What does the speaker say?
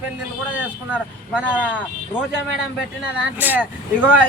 పెళ్ళిళ్ళు కూడా చేసుకున్నారు. మన రోజా మేడం పెట్టిన దాంట్లో ఇగో.